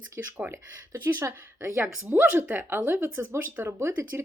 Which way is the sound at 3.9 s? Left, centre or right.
Right.